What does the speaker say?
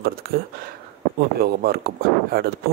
வாங்குறதுக்கு உபயோகமாக இருக்கும். அண்ட் அது.